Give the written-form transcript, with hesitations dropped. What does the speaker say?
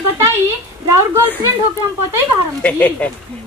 बताई, राउर गर्लफ्रेंड होके हम पता ही बाहर जी।